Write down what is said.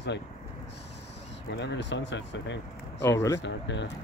It's like whenever the sun sets, I think. Oh, really? Dark, yeah.